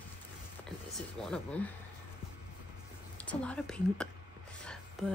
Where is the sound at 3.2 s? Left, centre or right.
Centre.